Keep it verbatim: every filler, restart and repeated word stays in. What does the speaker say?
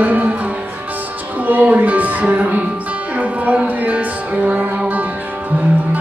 Such glorious sounds in abundance around.